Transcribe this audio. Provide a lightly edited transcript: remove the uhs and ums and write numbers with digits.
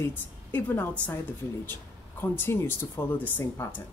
Even outside the village, continues to follow the same pattern.